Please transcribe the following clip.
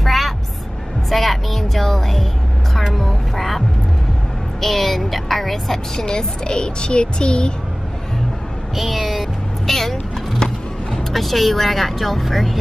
Fraps. So I got me and Joel a caramel frap, and our receptionist a chia tea, and I'll show you what I got Joel for